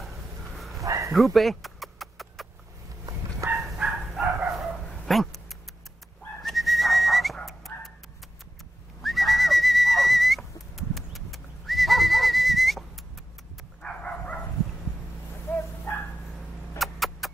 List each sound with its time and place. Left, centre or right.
0.6 s a sound: centre
0.8 s bow-wow: right
1.1 s chicken: centre
3.7 s dog: centre
5.0 s dog: centre
6.4 s whistling: centre
7.4 s dog: centre
9.0 s whistle: centre
13.8 s dog: centre
15.4 s bow-wow: left
16.7 s vehicle: centre